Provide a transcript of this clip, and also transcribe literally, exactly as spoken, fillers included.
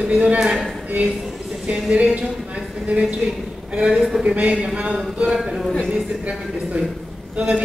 Servidora es licenciada en Derecho, maestra en Derecho, y agradezco que me hayan llamado doctora, pero en este trámite estoy. Todavía.